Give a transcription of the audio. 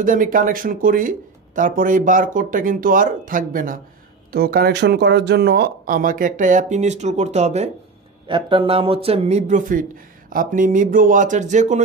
যদি আমি কানেকশন করি তারপরে এই বারকোডটা কিন্তু আর থাকবে না। তো কানেকশন করার জন্য আমাকে একটা অ্যাপ ইনস্টল করতে হবে। অ্যাপটার নাম হচ্ছে মিব্রো ফিট। আপনি মিব্রো ওয়াচের যে কোনো